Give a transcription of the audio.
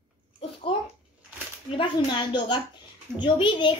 उसको मेरे पास रोनाल्डो होगा। जो भी देख।